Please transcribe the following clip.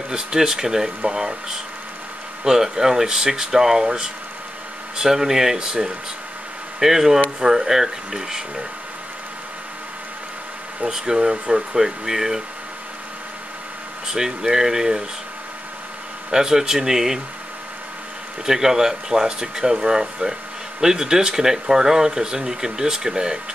This disconnect box. Look, only $6.78. Here's one for air conditioner. Let's go in for a quick view. See, there it is. That's what you need. You take all that plastic cover off there. Leave the disconnect part on because then you can disconnect.